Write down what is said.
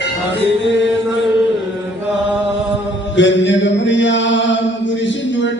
അതിനെ നൽകാം. കന്യകമറിയാം കുരിശിൻ.